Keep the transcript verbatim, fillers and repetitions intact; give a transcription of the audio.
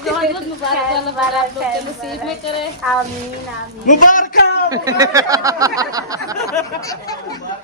बहुत बहुत मुबारक, अल्लाह पाक आप लोग के नसीब में करे। आमीन आमीन। मुबारक।